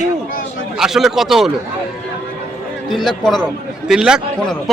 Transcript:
আসলে কত হলো? 3 লাখ 15। 3 লাখ 15।